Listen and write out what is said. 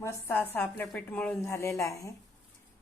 मस्त असं आपलं पीठ मळून झालेलं आहे.